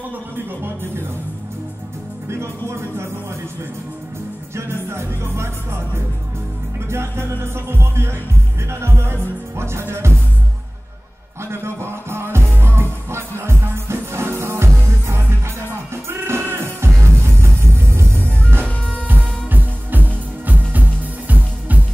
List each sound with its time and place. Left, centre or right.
2.2 s music: right
4.6 s music: right
6.9 s music: right
11.5 s music: right
18.5 s music: right